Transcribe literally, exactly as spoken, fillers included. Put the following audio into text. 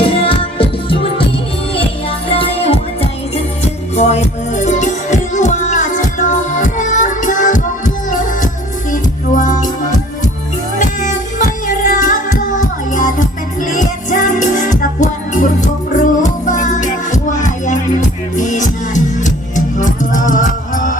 รักวันนี้อย่างไรหัวใจฉันจึงคอยเมื่อหรือว่าฉันหลงรักเธอคงเธอสิ้นหวัง แม้ไม่รักก็อย่าทำเป็นเกลียดฉันสักวันคุณคงรู้บ้างว่ายังมีฉัน คอย